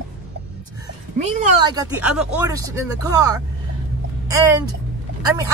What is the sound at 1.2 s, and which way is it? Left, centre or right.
Speech, centre.